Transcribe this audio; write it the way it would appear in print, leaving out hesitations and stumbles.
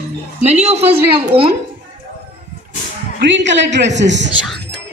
Many of us, we have own green color dresses.